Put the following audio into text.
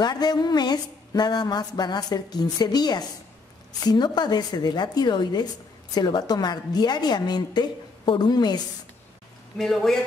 Lugar de un mes, nada más van a ser 15 días. Si no padece de la tiroides, se lo va a tomar diariamente por un mes. Me lo voy a